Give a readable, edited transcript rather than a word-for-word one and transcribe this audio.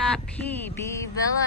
At PB Villa.